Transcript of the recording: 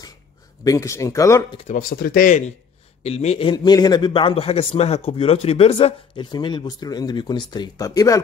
Pinkish in color، اكتبها في سطر تاني. ال male هنا بيبقى عنده حاجة اسمها copulatory bursa، ال female ال posterior end بيكون straight. طب إيه بقى؟